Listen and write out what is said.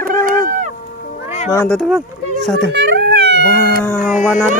Keren. Mantap teman. Satu. Wow, warna.